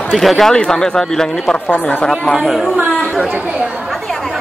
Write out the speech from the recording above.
Tiga kali sampai saya bilang ini perform yang sangat mahal.